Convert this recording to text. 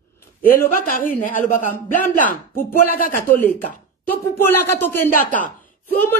Eloba Karine alobaka blanc blanc, pupola kaka toleka, topupolaka tokendaka.